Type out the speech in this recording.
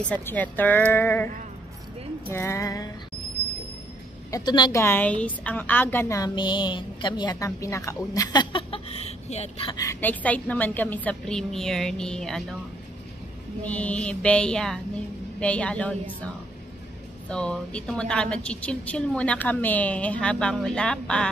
Sa theater. Yeah. Ito na guys, ang aga namin. Kami yata ang pinakauna. Yata. Na-excite naman kami sa premiere ni Bea Alonzo. So, dito muna kami, mag-chill-chill muna kami habang wala pa.